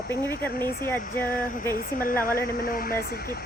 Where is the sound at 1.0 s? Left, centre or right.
Left.